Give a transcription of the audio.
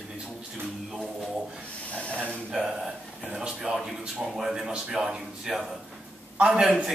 And it's all to do with law, and there must be arguments one way, there must be arguments the other. I don't think.